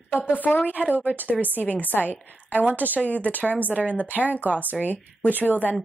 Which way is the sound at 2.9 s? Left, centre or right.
Left.